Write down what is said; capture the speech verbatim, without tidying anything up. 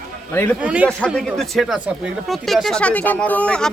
মানে এগুলো প্রতিটার সাথে কিন্তু সেট আছে আপু, এগুলো প্রতিটার প্রত্যেকটার সাথে কিন্তু। জামার ওড়না এগুলো।